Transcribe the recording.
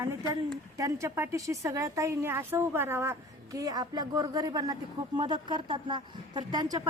आणि त्यांच्या पाठीशी सगळ्या ताईंनी असं उभा राहावा की आपल्या गोरगरिबांना ते खूप मदत करतात ना, तर त्यांच्या.